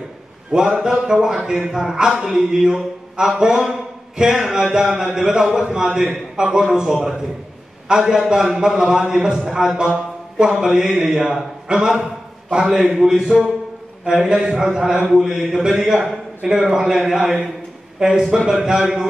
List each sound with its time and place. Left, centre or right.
0.5 s a man's voice: centre